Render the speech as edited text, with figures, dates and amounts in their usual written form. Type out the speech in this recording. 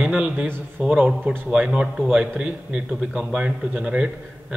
Final, these four outputs Y0 to Y3 need to be combined to generate an